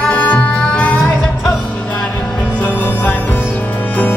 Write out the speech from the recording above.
A toast to that invincible fence.